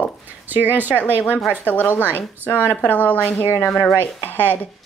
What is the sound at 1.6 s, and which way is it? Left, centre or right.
Speech, left.